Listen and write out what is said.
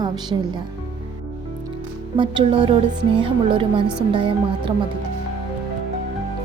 ആവശ്യമില്ല. മറ്റുള്ളവരോട് സ്നേഹമുള്ളൊരു മനസ്സുണ്ടായാൽ മാത്രം മതി.